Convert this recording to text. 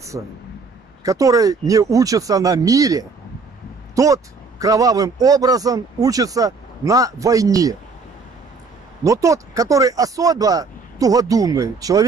Который не учится на мире, тот кровавым образом учится на войне. Но тот, который особо тугодумный человек,